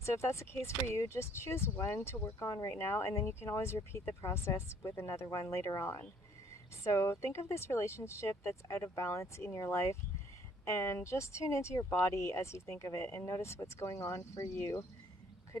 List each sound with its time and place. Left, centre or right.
0.0 s speech: left
2.2 s speech: left
2.8 s speech: left
6.8 s speech: left